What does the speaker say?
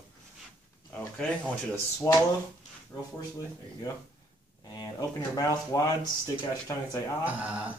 Okay, I want you to swallow real forcefully. There you go. And open your mouth wide, stick out your tongue and say ah.